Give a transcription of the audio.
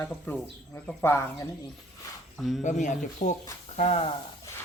แล้วก็ปลูกแล้วก็ฟางแค่นั้นเอง ก็มีอาจจะพวกค่า